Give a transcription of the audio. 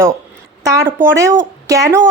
তারপরেও কেন?